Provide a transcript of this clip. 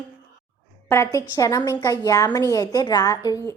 ప్రతి క్షణం ఇంకా యామిని అయితే.